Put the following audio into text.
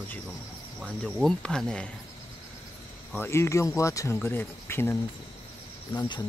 지금 완전 원판에 일경구화처럼 그래 피는 난초.